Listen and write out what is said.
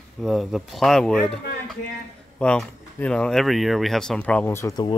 The plywood, well, you know, every year we have some problems with the wood.